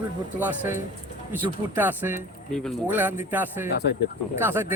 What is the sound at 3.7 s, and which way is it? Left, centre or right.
Speech, left.